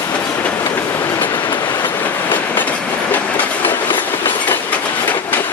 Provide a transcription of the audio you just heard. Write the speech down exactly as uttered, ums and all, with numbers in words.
(no speech)